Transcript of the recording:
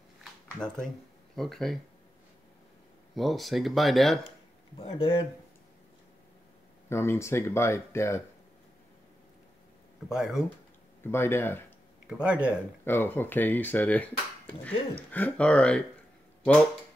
Nothing. Okay. Well, say goodbye, Dad. Bye, Dad. No, I mean say goodbye, Dad. Goodbye, who? Goodbye, Dad. Goodbye, Dad. Oh, okay, you said it. I did. All right. Well,